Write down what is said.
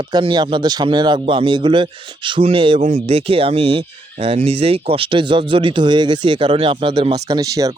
নিয়ে আপনাদের সামনে রাখবো। আমি এগুলো শুনে এবং দেখে আমি নিজেই কষ্টে জর্জরিত হয়ে গেছি, এ কারণে আপনাদের মাঝখানে শেয়ার।